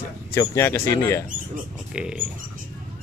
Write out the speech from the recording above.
Jobnya ke sini ya. Oke.